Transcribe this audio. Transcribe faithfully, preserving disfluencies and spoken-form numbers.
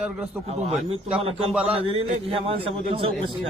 ग्रस्त कुटुंब आहे. त्या आम्ही तुम्हाला कुटुंबाला कल्पना दिली नाही की ह्या माणसाबद्दल चौकशी.